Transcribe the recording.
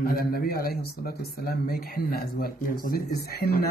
And the Nabi alayhi salatu wasalam make henna as well. Yes. So this is henna.